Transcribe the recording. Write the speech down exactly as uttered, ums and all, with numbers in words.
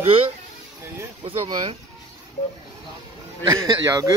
Good? Yeah, yeah. What's up, man? Y'all good?